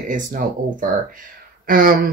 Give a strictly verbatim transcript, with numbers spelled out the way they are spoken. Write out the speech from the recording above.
Is now over. Um,